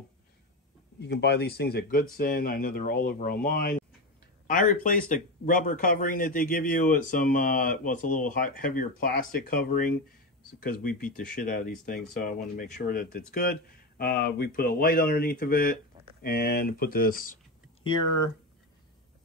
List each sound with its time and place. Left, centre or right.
1.0 s speech: left
17.8 s speech: centre